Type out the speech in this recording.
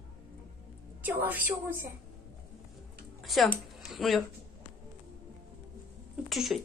Чого все уже? Все, чуть-чуть.